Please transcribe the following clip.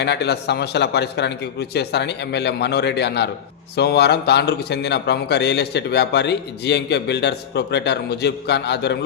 మైనార్టీల సమస్యల పరిష్కారానికి కృషి చేస్తారని ఎమ్మెల్యే మనోహర్ రెడ్డి అన్నారు. సోమవారం తాండూరుకు చెందిన ప్రముఖ రియల్ ఎస్టేట్ వ్యాపారి GMK builders proprietor Mujeeb Khan ఆధ్వర్యంలో.